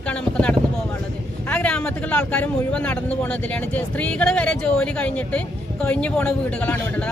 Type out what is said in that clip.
നമുക്ക് നടന്നു പോകാനുള്ളത്. ആ ഗ്രാമത്തിലുള്ള ആൾക്കാർ മുഴുവൻ നടന്നു പോണതിലാണ്. സ്ത്രീകൾ വരെ ജോലി കഴിഞ്ഞിട്ട് കഴിഞ്ഞു പോണ വീടുകളാണ് ഇവിടെ ഉള്ളത്.